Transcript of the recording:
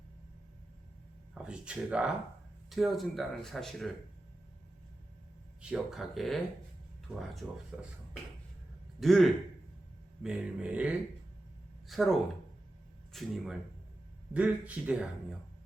아버지, 죄가 되어진다는 사실을 기억하게 도와주옵소서. 늘 매일매일 새로운 주님을 늘 기대하며.